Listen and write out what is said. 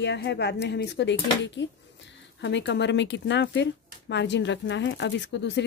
लिया है। बाद में हम इसको देखेंगे कि हमें कमर में कितना फिर मार्जिन रखना है। अब इसको दूसरी